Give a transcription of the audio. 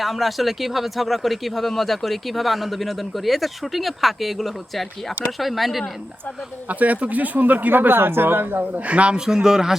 আমরা আসলে কিভাবে ঝগড়া করি, কিভাবে মজা করি, কিভাবে আনন্দ বিনোদন করি, এই যে শুটিং এ ফাঁকে এগুলো হচ্ছে আর কি। আপনারা সবাই মাইন্ডে নেন না। আচ্ছা, এত কিছু সুন্দর কিভাবে সম্ভব? নাম সুন্দর, হাসি।